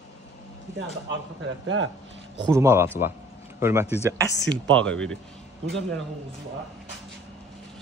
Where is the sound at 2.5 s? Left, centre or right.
Centre.